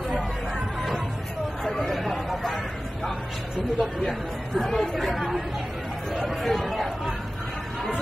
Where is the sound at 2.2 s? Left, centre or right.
Centre.